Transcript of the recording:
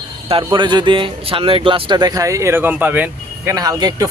তারপরে যদি সামনের গ্লাসটা দেখাই, এরকম পাবেন। এখানে হালকা একটু।